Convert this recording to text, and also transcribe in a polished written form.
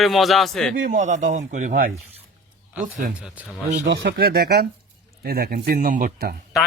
মজা আছে, খুবই মজা দহন করি ভাই, বুঝছেন? আচ্ছা, দর্শকরা দেখান, এই দেখেন 3 নম্বরটা।